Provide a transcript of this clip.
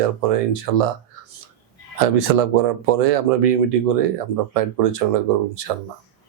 দেওয়ার পরে ইনশাল্লাহ ভিসা লাভ করার পরে আমরা বিএমইটি করে আমরা ফ্লাইট পরিচালনা করবো ইনশাল্লাহ।